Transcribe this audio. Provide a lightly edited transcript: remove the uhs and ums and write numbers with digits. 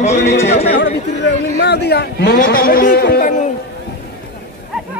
ᱦᱚᱲ ᱵᱷᱤᱛᱨᱤ ᱨᱮ ᱩᱱᱤ ᱮᱢᱟ ᱫᱮᱭᱟ। মমতা মুর্মু।